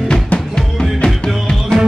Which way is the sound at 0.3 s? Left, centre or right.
Left.